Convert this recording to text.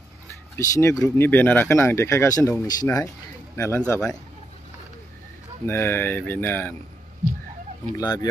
बिसिनि ग्रुपनि बेनाराखौनो आं देखायगासिनो दं नोंसिनोहाय, नायलानो जाबाय। नै बेनो होमब्ला।